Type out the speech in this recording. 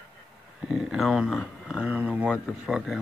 Elna. I don't know what the fuck.